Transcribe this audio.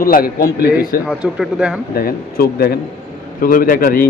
লাগে কমপ্লিট হয়েছে। হ্যাঁ, চোখটা একটু দেখেন। দেখেন চোখ দেখেন, চোখের ভিতরে একটা রিং।